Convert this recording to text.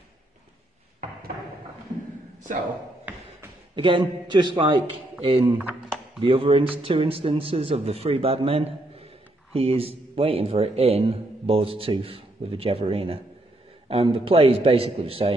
So, again, just like in the other two instances of the three bad men, he is waiting for it in Boar's Tooth with a Javorina. And the play is basically the same.